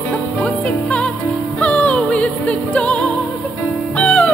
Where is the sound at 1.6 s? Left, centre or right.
Left.